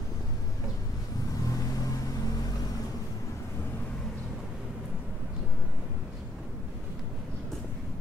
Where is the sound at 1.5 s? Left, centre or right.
Left.